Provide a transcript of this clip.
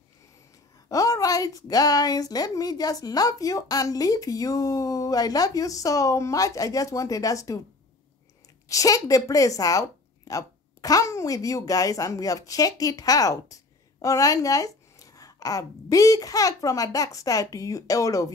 All right, guys, let me just love you and leave you. I love you so much. I just wanted us to check the place out. I've come with you guys and we have checked it out. All right, guys, a big hug from Adak Star to you, all of you.